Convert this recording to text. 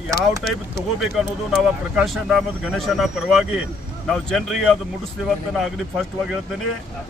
ಯಾವ ಟೈಪ್ ತಗೋಬೇಕು ಅನ್ನೋದು ನಾವು ಪ್ರಕಾಶನ ಮತ್ತು ಗಣೇಶನ ಪರವಾಗಿ ನಾವು ಜನರಿಗೆ ಅದು ಮುಟ್ಟಿಸ್ತೀವಿ ಅಂತ ನಾನು ಅಗದಿ ಫಸ್ಟ್ವಾಗಿ ಹೇಳ್ತೇನೆ.